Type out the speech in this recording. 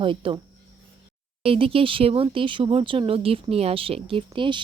হয়তো। এইদিকে সেবন্তী শুভর জন্য গিফট নিয়ে আসে। গিফট নিয়ে এসে।